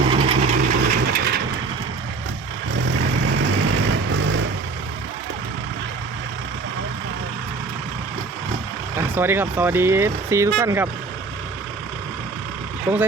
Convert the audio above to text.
สวัสดีครับ สวัสดี FC ทุกท่านครับ สงสัย